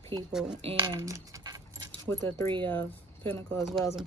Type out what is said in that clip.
people, and with the Three of Pentacles as well as.